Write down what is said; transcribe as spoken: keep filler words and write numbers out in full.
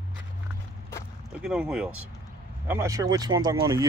Look at them wheels. I'm not sure which ones I'm gonna use.